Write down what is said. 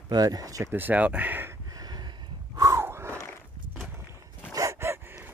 But check this out.